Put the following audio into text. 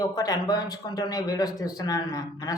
ఒక్కటి అనుభవించుకుంటూనే వీడియోస్ తీస్తున్నాను అన్న. మన.